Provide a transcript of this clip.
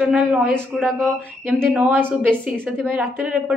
External noise ଗୁଡ଼ାକ ଯେମିତି ନ ଆସୁ ବେଶୀ, ସେଥିପାଇଁ ରାତିରେ ରେକର୍ଡ଼ିଂ।